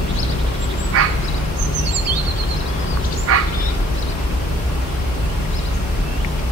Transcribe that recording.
(no speech)